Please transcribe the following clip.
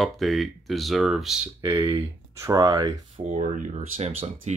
Update deserves a try for your Samsung T.